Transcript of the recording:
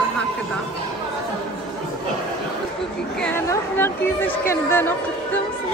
هكذا. شوفوا كي كانوا حنا كيفاش كنبانو قدام.